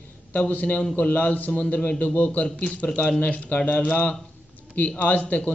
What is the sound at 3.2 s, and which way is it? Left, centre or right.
Speech, left.